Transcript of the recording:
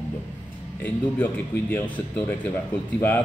È indubbio che quindi è un settore che va coltivato.